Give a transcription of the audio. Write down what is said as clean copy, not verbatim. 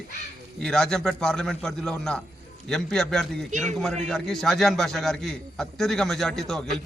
ఈ రాజంపేట పార్లమెంట్ పరిధిలో ఉన్న ఎంపీ అభ్యర్థి కిరణ్ కుమార్ రెడ్డి గారికి, షాజహాన్ బాషా గారికి అత్యధిక మెజార్టీతో.